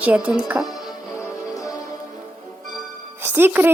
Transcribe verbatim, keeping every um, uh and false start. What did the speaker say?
Вчителька. Всі.